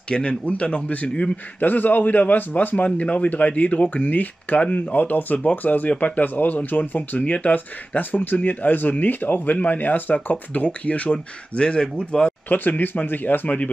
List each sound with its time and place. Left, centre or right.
0.1 s speech: left
1.6 s a man's voice: left
11.1 s speech: left
12.4 s a man's voice: left